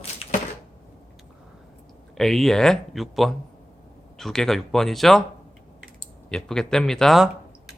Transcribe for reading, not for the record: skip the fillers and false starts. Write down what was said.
A에 6번, 두 개가 6번이죠? 예쁘게 뗍니다.